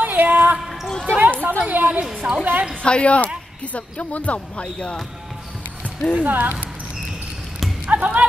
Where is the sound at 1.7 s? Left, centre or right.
Right.